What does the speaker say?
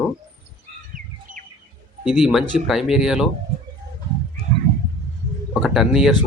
ఇది మంచి ప్రైమ్ ఏరియాలో ఒక 10 ఇయర్స్.